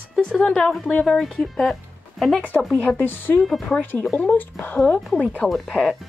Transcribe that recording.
This is undoubtedly a very cute pet. And next up we have this super pretty, almost purpley coloured pet.